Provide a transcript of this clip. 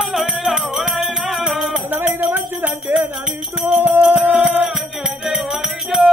మరణమైన మంచిదంటే నా బిడ్డో.